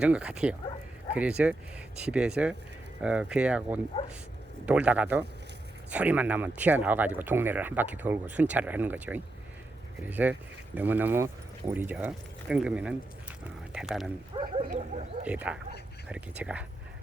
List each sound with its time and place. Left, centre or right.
0.0 s speech: centre
14.3 s speech: right
15.2 s speech: centre